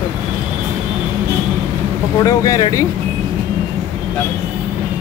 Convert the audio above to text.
पकौड़े हो गए रेडी।